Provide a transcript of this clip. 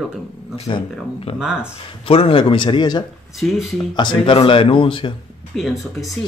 Que no sé, pero más. ¿Fueron a la comisaría ya? Sí, sí. ¿Asentaron la denuncia? Pienso que sí.